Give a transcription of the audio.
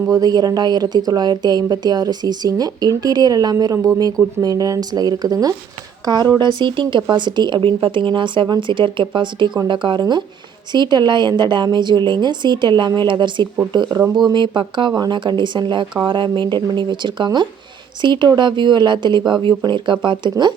போது 2956 சிசிங்க. இன்டீரியர் எல்லாமே ரொம்பவுமே குட் மெயின்டெனன்ஸில் இருக்குதுங்க. காரோட சீட்டிங் கெப்பாசிட்டி அப்படின்னு பார்த்தீங்கன்னா 7 சீட்டர் கெப்பாசிட்டி கொண்ட காருங்க. சீட்டெல்லாம் எந்த டேமேஜும் இல்லைங்க. சீட் எல்லாமே லெதர் சீட் போட்டு ரொம்பவுமே பக்காவான கண்டிஷனில் காரை மெயின்டைன் பண்ணி வச்சுருக்காங்க. சீட்டோட வியூ எல்லாம் தெளிவாக வியூ பண்ணியிருக்கா பார்த்துங்க.